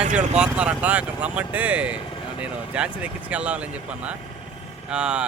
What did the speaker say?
ఝాన్సీ వాళ్ళు పోతున్నారంట, అక్కడ రమ్మంటే నేను ఝాన్సీని ఎక్కించుకెళ్దామని చెప్పన్నా.